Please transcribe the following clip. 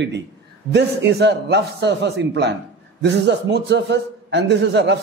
This is a rough surface implant. This is a smooth surface and this is a rough.